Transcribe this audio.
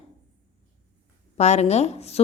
பாருங்கள்.